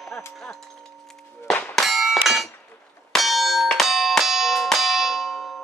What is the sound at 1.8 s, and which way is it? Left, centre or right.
Clang, centre.